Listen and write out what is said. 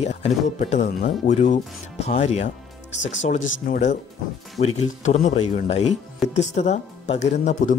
അനുഭവപ്പെട്ടതെന്ന് ഒരു ഭാര്യ സെക്സോളജിസ്റ്റിനോട് ഒരിക്കൽ തുറന്നു പറയുകയുണ്ടായി. വ്യത്യസ്തത പകരുന്ന പുതുമ.